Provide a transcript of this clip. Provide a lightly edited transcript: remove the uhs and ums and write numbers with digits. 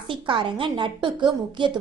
ராசிக்காரங்க நட்புக்கு முக்கியத்துவம்.